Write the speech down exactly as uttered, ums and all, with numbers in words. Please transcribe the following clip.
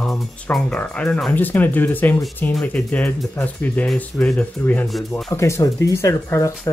Um, stronger. I don't know. I'm just gonna do the same routine like I did the past few days with the three hundred one. Okay, so these are the products that